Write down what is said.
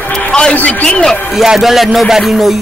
Oh, he's a gamer. Yeah, don't let nobody know you.